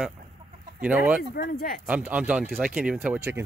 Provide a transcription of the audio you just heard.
You know what? That is Bernadette. I'm done because I can't even tell what chicken.